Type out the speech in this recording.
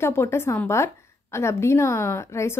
போட்ட சாம்பார். அது அப்படியே நான் ரைஸ்.